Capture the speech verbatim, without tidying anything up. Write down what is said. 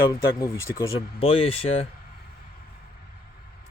Chciałbym tak mówić, tylko że boję się.